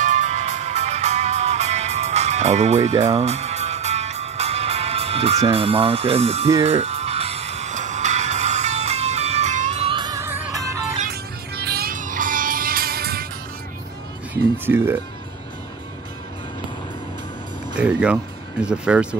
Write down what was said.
All the way down to Santa Monica and the pier. You can see that. There you go. There's a Ferris wheel.